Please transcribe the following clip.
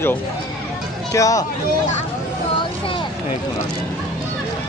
जाओ। क्या? एक मिनट।